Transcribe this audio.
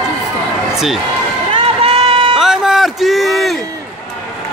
Sì. Vai Marti!